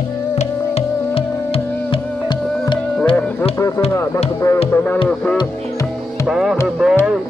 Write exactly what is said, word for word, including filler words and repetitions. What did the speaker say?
Le, reporting ah Masabol Benani si Pa Huboy.